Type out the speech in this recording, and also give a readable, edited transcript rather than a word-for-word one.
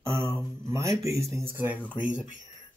My biggest thing is because I have a graze up here.